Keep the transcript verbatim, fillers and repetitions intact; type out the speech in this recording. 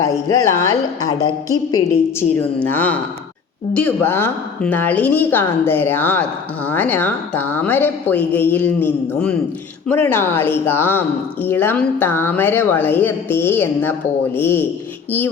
കൈകളാൽ അടക്കിപ്പിടിച്ചിരുന്ന. ദ്യുപ നളിനികാന്തരാത് ആന താമരപ്പൊയ്കയിൽ നിന്നും, മൃണാളികാം ഇളം താമരവളയത്തെ എന്ന പോലെ.